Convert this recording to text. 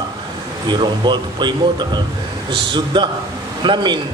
Hi rawngbawltu poimaw tak el. Juda hnamin.